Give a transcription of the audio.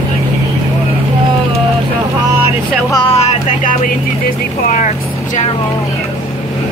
Oh, so hot. It's so hot. Thank God we didn't do Disney parks in general.